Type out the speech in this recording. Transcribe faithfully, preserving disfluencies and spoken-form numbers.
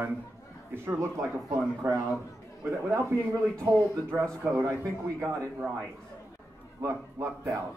You sure look like a fun crowd. Without, without being really told the dress code, I think we got it right. Luck, lucked out.